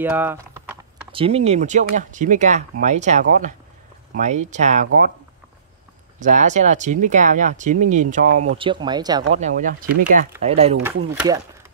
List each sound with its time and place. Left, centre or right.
0.0 s typing: centre
1.1 s speech: right
6.1 s speech: right
8.5 s speech: centre
9.3 s speech: right